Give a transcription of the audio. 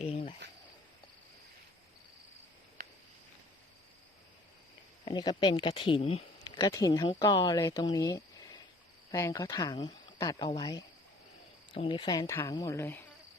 เองแหละ อันนี้ก็เป็นกระถิน กระถินทั้งกอเลยตรงนี้ แฟนเขาถางตัดเอาไว้ ตรงนี้แฟนถางหมดเลย